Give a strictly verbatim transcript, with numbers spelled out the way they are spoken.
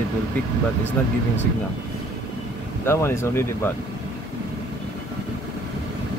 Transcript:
It will pick, but it's not giving signal. That one is already bad.